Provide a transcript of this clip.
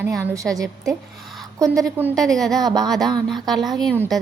అని అనుష చెప్తే, కొందరికి ఉంటుంది కదా ఆ బాధ, నాకు అలాగే ఉంటుంది.